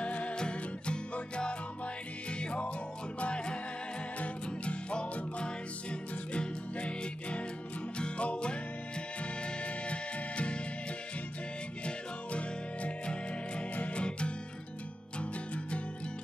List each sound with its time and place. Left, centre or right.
0.0 s music: left
11.8 s music: left